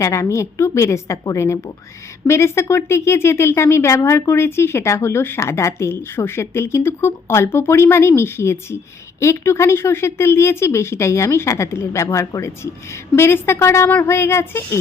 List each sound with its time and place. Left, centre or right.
0.0 s speech: left